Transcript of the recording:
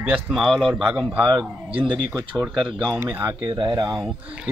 व्यस्त माहौल और भागम भाग जिंदगी को छोड़कर गांव में आके रह रहा हूँ।